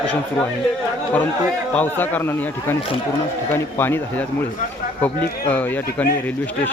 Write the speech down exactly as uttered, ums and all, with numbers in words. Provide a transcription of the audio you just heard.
उपोषण सुरू आहे, परंतु पावसाकारणाने या ठिकाणी संपूर्ण ठिकाणी पाणी झाल्यामुळे पब्लिक या ठिकाणी रेल्वे स्टेशन.